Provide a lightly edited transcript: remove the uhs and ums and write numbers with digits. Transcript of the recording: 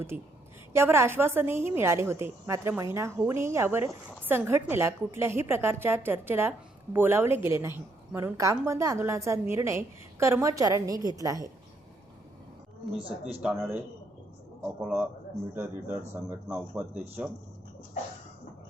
होती. यावर आश्वासनही मिळाले होते. मात्र महिना होऊनही यावर संघटनेला कुठल्याही प्रकारच्या चर्चेला बोलावले गेले नाही. म्हणून काम बंद आंदोलनाचा निर्णय कर्मचाऱ्यांनी घेतला आहे. मी सतीश कानडे, अकोला मीटर रीडर संघटना उपाध्यक्ष.